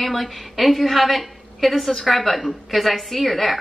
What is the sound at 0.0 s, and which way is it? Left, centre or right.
A woman's voice, centre.